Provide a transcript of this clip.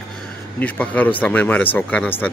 Nici paharul ăsta mai mare sau cana asta.